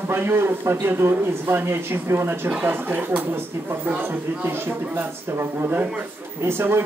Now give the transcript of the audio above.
Бою победу и звание чемпиона Черкасской области по боксу 2015 года весовой.